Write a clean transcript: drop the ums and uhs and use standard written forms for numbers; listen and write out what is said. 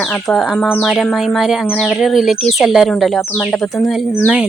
അപ്പോൾ അമ്മാവന്മാർ, അമ്മായിമാർ, അങ്ങനെ അവരുടെ റിലേറ്റീവ്സ് എല്ലാവരും ഉണ്ടല്ലോ. അപ്പോൾ മണ്ഡപത്തിൽ നിന്ന്.